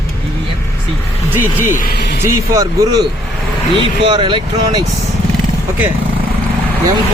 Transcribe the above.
EMC. G G G for Guru, E for electronics, okay, M.